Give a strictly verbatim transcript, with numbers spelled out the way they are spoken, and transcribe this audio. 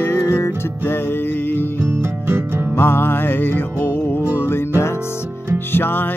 Today. My holiness shines.